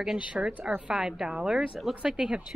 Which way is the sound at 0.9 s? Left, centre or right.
Centre.